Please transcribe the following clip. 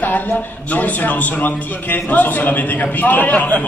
Noi se non sono antiche, non so se l'avete capito, non le